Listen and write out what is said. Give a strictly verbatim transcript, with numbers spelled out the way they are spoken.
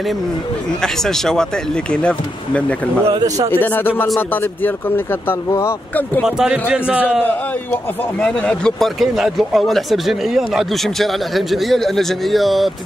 يعني من أحسن الشواطئ اللي كاينه في المملكة المغربية. إذا هادو هما المطالب ديالكم اللي كطالبوها. المطالب ديالنا يوقفوا معنا، نعدلوا parking، نعدلوا قهوة على حساب الجمعية، نعدلوا شي مشاريع على حساب الجمعية، لأن الجمعية.